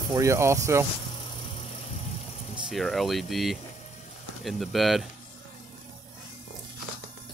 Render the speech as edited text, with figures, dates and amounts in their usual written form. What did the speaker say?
For you also. You can see our LED in the bed.